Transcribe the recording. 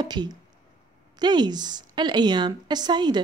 Happy days، الأيام السعيدة.